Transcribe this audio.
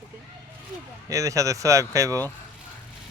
এদের সাথে সোয়াব খাইবো।